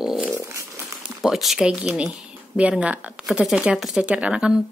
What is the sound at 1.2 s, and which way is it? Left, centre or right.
Speech, centre.